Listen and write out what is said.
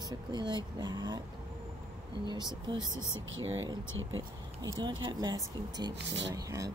Perfectly like that. And you're supposed to secure it and tape it. I don't have masking tape, so I have